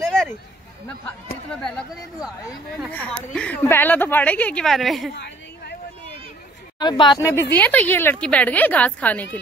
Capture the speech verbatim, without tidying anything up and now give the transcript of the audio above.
मैं फिर तो मैं बेला को दे दूंगा, बेला तो फाड़ेगी एक ही बार में। बात में बिजी है तो ये लड़की बैठ गई घास खाने के लिए।